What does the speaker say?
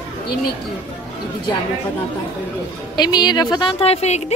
Yemek yiyip gideceğim Rafadan Tayfa'ya. Emir, Rafadan Tayfa'ya gidelim.